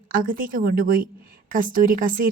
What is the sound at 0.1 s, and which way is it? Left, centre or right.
A woman's voice, right.